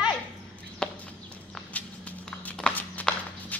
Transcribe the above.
Đây.